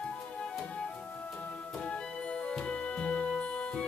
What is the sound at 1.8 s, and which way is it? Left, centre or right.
Music, centre.